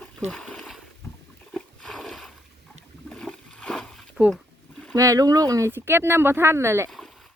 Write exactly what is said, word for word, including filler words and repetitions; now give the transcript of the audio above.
ผู้ ผู้ แม่ลุงลูกนี่สิเก็บน้ำบ่ทันเลยแหละ